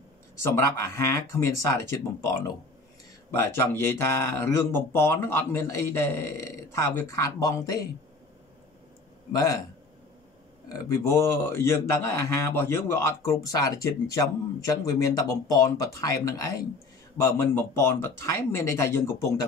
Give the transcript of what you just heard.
សម្រាប់អាហារគ្មានសារជាតិបំប៉ននោះ។ បាទ ចង់និយាយថារឿងបំប៉នហ្នឹងអត់មានអីដែលថាវាខាតបង់ទេ បាទ ពីព្រោះយើងដឹងហើយ អាហាររបស់យើងវាអត់គ្រប់សារជាតិចិញ្ចឹម អញ្ចឹងវាមានតែបំប៉នបន្ថែមនឹងឯង។ បើមិនបំប៉នបន្ថែម មានន័យថាយើងកំពុងតែ